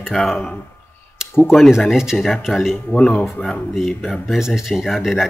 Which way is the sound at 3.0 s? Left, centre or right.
Centre.